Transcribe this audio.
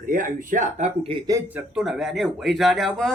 खरे आयुष्य आता कुठे येते, जगतो नव्याने वय झाल्यावर.